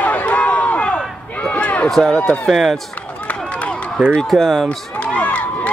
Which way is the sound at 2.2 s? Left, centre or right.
Left.